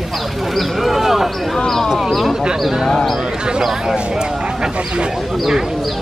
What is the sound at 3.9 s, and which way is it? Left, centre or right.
Speech, right.